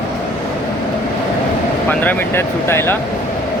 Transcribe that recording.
15 मिनटात सुटायला.